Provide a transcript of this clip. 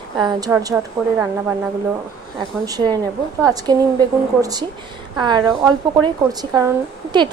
ঝটঝট করে রান্নাবান্নাগুলো এখন সেরে নেব। তো আজকে নিম বেগুন করছি, আর অল্প করেই করছি, কারণ।